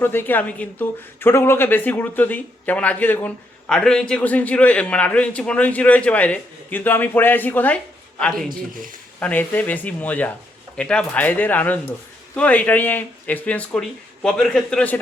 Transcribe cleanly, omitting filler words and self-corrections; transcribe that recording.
থেকে আমি কিন্তু ছোটোগুলোকে বেশি গুরুত্ব দিই। যেমন আজকে দেখুন 18 ইঞ্চি 21 ইঞ্চি রয়ে, মানে 18 ইঞ্চি 15 ইঞ্চি রয়েছে বাইরে, কিন্তু আমি পড়ে আছি কোথায়? 8 ইঞ্চিতে, কারণ এতে বেশি মজা, এটা ভাইদের আনন্দ। তো এইটা নিয়ে এক্সপিরিয়েন্স করি। পপের ক্ষেত্রেও সেটা।